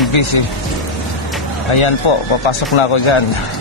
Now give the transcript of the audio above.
Busy. Ayan po, papasok na ako dyan.